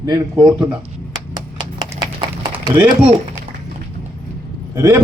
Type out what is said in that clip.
నేను కోరుతున్నా. రేపు.